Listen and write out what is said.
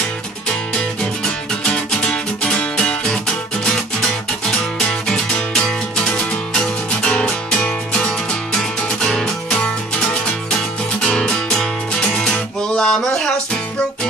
Well, I'm a house with broken